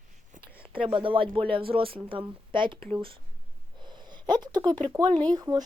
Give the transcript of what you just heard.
Треба давать более взрослым, там 5 плюс. Это такой прикольный, их можно.